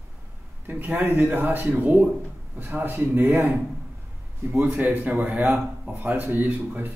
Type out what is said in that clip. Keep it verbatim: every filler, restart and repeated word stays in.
Den kærlighed, der har sin rod og har sin næring i modtagelsen af vor Herre og Frelser Jesu Kristi.